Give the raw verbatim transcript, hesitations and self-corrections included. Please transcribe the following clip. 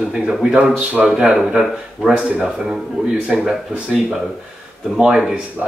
And things that we don't slow down and we don't rest enough. And what you're saying about placebo, the mind is like.